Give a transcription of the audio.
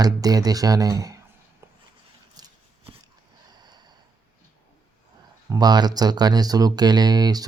भारत या देशाने. भारत सरकारने सुरू केले.